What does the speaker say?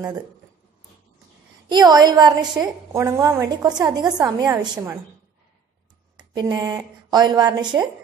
ഈ oil varnish ഉണങ്ങുവാൻ വേണ്ടി കുറച്ചധികം സമയം ആവശ്യമാണ്. പിന്നെ ഓയിൽ വാർണിഷ്